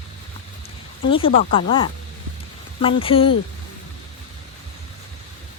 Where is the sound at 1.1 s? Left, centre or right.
Centre.